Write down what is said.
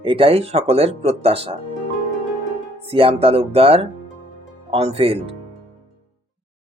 এটাই সকলের প্রত্যাশা। Siam Talukdar, on field.